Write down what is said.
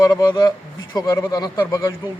Arabada birçok arabada anahtar bagajda olduğu.